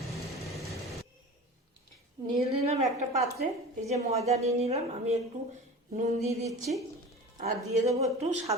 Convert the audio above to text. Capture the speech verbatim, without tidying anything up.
নিয়ে নিলাম একটা পাত্রে, এই যে ময়দা নিয়ে নিলাম, আমি একটু নুন দিয়ে দিচ্ছি আর দিয়ে দেবো একটু।